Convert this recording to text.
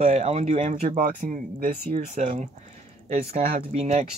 But I want to do amateur boxing this year, so it's gonna have to be next.